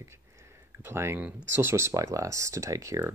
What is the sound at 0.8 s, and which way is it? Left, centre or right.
Speech, right.